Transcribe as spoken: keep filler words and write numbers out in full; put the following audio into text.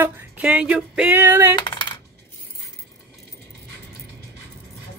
Can you feel it?